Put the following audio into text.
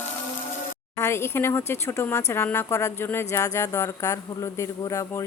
আর এখানে হচ্ছে ছোট মাছ রান্না করার জন্য যা যা দরকার, হলুদের গুঁড়া, মরিচ।